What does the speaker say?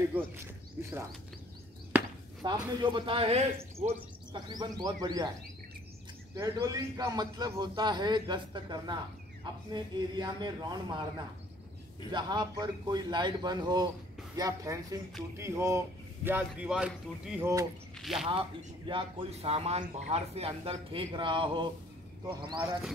Good. तीसरा साहब ने जो बताया है वो तकरीबन बहुत बढ़िया है। पेट्रोलिंग का मतलब होता है गश्त करना, अपने एरिया में राउंड मारना, जहां पर कोई लाइट बंद हो या फेंसिंग टूटी हो या दीवार टूटी हो, यहाँ या कोई सामान बाहर से अंदर फेंक रहा हो, तो हमारा।